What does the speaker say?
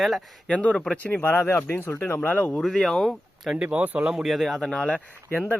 மேலே எந்த ஒரு பிரச்சனையும் வராது அப்படின்னு சொல்லிட்டு நம்மளால் உறுதியாகவும் கண்டிப்பாகவும் சொல்ல முடியாது. அதனால் எந்த